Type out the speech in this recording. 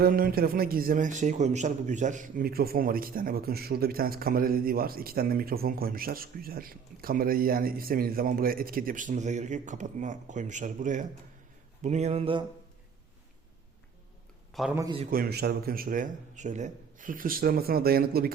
Kameranın ön tarafına gizleme şeyi koymuşlar. Bu güzel. Mikrofon var iki tane. Bakın şurada bir tane kamera ledi var. İki tane de mikrofon koymuşlar. Güzel. Kamerayı yani istemediğiniz zaman buraya etiket yapıştırmanıza gerek yok. Kapatma koymuşlar buraya. Bunun yanında parmak izi koymuşlar. Bakın şuraya. Şöyle. Su sıçramasına dayanıklı bir